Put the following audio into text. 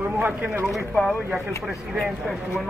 Vemos aquí en el obispado, ya que el presidente estuvo en